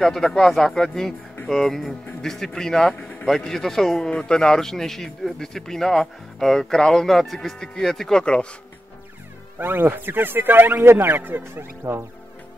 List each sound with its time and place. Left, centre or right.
0.0 s a man's voice: centre
3.0 s a sound: centre
3.3 s a man's voice: centre
9.6 s speech: right